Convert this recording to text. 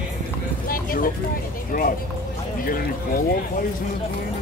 Gerard, you get any 4-wall plays in the tournament?